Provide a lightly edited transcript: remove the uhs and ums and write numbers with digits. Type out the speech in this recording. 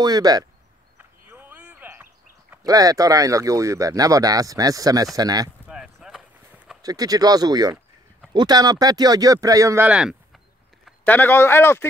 Über? Jó über? Lehet aránylag jó über. Ne vadász, messze-messze ne. Persze. Csak kicsit lazuljon. Utána Peti a gyöpre jön velem. Te meg az elasztik.